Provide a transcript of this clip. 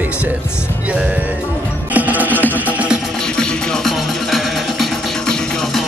Sets. Yay!